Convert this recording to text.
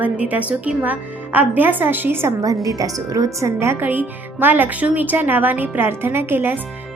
संबंधित असो किंवा अभ्यासाशी संबंधित असो, रोज संध्याकाळी मा लक्ष्मीच्या नावाने प्रार्थना केल्यास.